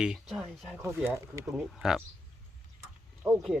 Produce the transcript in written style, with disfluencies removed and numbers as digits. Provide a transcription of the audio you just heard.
ใช่ใช่ข้อเสียคือตรงนี้ ครับ โอเค